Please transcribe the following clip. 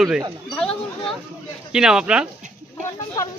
বলবে? ভালো বলবো। কি নাম আপনার? আমার নাম।